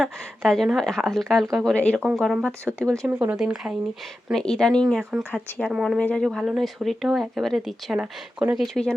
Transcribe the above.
তাই জন্য হালকা হালকা করে এরকম গরম ভাত সত্যি বলছি আমি কোনো দিন খাইনি, মানে ইদানিং এখন খাচ্ছি। আর মন মেজাজও ভালো নয়, শরীরটাও একেবারে দিচ্ছে না কোনো কিছুই যেন।